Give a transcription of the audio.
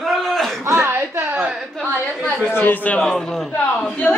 А, это... А, я знаю. System of Да.